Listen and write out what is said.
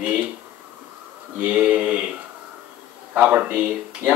ఏ. కాబట్టి.